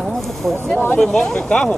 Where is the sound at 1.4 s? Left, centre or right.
Left.